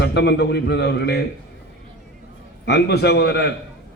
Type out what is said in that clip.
சட்டமன்ற உறுப்பினர் அவர்களே, அன்பு சகோதரர்